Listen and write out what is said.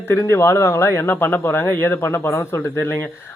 திருந்தி வாழ்வாங்களா, என்ன பண்ண போறாங்க, ஏது பண்ண போறாங்கன்னு சொல்லிட்டு தெரியலைங்க.